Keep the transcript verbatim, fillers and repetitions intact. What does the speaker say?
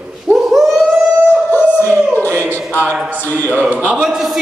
C H I C O. I want to see.